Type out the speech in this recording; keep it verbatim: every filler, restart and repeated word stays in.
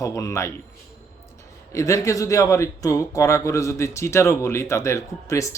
খবর নাই। এদেরকে যদি আবার একটু কড়া করে যদি চিটারও বলি, তাদের খুব প্রেস্টিজ।